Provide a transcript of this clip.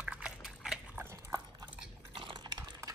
(no speech)